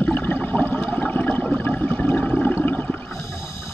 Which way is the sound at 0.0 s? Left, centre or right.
Left.